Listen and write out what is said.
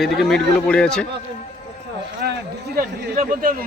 এদিকে মিটগুলো পড়ে আছে।